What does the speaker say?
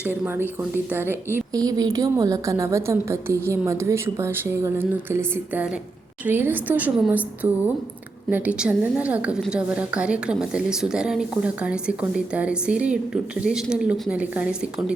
Share ಮಾಡಿಕೊಂಡಿದ್ದಾರೆ. ಈ video ಮೂಲಕ ನವದಂಪತಿಗೆ ಮದುವೆ ಶುಭಾಶಯಗಳನ್ನು ತಿಳಿಸಿದ್ದಾರೆ. ಶ್ರೀರಸ್ತು ಶುಭಮಸ್ತು ನಟಿ ಚಂದನ ರಾಘವೇಂದ್ರ ಅವರ ಕಾರ್ಯಕ್ರಮದಲ್ಲಿ ಸುಧಾರಾಣಿ ಕೂಡ ಕಾಣಿಸಿಕೊಂಡಿದ್ದಾರೆ. ಸೀರೆಯುಟ್ಟು ಟ್ರೆಡಿಷನಲ್ ಲುಕ್ನಲ್ಲಿ ಕಾಣಿಸಿಕೊಂಡಿದ್ದಾರೆ.